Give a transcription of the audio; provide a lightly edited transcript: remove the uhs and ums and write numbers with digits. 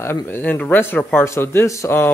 And the rest of the parts, so this